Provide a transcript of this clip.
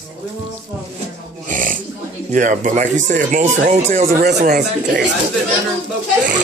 Yeah, but like you said, most hotels and restaurants you can't smoke in there.